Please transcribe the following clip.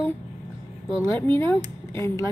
Well, let me know and like.